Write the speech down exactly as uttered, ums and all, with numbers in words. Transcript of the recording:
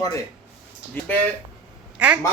পরে। এক।